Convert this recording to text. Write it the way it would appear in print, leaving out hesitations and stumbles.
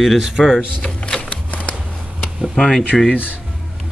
It is first, the pine trees.